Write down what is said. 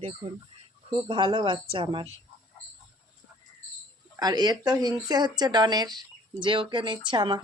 দেখুন, খুব ভালো বাচ্চা আমার। আর এর তো হিংসে হচ্ছে ডনের, যে ওকে নিচ্ছে আমাকে।